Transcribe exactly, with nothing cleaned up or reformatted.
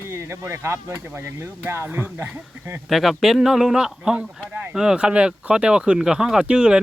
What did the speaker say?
แล้วบ่ได้ครับเลยจะว่ายังลืมได้ลืมได้ แต่ก็เป็นเนาะลุงเนาะห้อง ก็พอได้ เออคันว่าเขาแต่ว่าขึ้นก็ห้องก็จื้อเลย